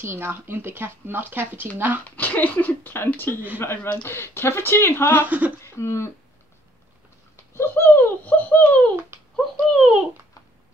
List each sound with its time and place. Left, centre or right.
0.0 s speech: right
2.0 s speech: left
5.2 s speech: right
5.6 s speech: left
7.5 s a sound: left
9.7 s a sound: centre